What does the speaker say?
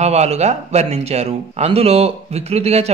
భావాలుగా వర్ణించారు. అందులో వికృతిగా.